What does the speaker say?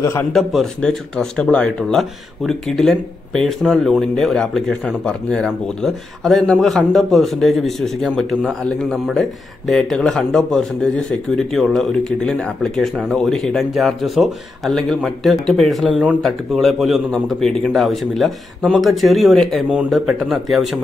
100% trustable ആയിട്ടുള്ള ഒരു കിടിലൻ പേഴ്സണൽ ലോണിന്റെ ഒരു ആപ്ലിക്കേഷനാണ് പറഞ്ഞു തരാൻ പോകുന്നത്. അതായത് നമുക്ക് 100% വിശ്വസിക്കാൻ പറ്റുന്ന അല്ലെങ്കിൽ നമ്മുടെ ഡേറ്റകൾ 100% സെക്യൂരിറ്റി ഉള്ള ഒരു കിടിലൻ ആപ്ലിക്കേഷനാണ്. ഒരു ഹിഡൻ ചാർജസോ അല്ലെങ്കിൽ മറ്റ് പേഴ്സണൽ ലോൺ തട്ടിപ്പുകളെ പോലെ ഒന്നും നമുക്ക് പേടിക്കേണ്ട ആവശ്യമില്ല. നമുക്ക് ചെറിയൊരു എമൗണ്ട് പെട്ടെന്ന് അത്യാവശ്യം.